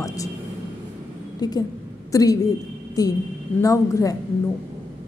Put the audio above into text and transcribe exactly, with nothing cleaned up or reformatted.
ठीक है, त्रिवेद तीन, नवग्रह नौ।